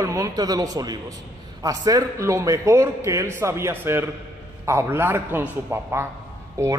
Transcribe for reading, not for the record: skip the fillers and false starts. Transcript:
Al Monte de los Olivos, hacer lo mejor que él sabía hacer, hablar con su papá, orar.